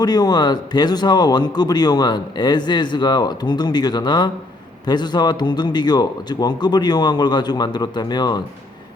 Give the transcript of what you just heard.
이용한 배수사와 원급을 이용한 as as가 동등 비교잖아. 배수사와 동등 비교, 즉 원급을 이용한 걸 가지고 만들었다면.